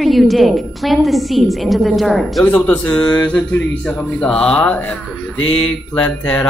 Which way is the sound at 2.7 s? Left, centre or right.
Centre.